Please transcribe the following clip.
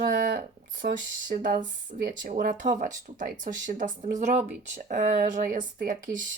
Coś się da, wiecie, uratować tutaj, coś się da z tym zrobić, że jest jakiś